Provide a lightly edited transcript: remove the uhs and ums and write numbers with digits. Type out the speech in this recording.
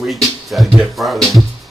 We gotta get farther.